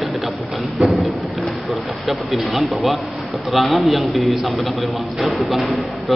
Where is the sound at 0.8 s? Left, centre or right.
Right.